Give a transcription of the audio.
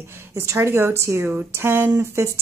is try to go to 10, 15,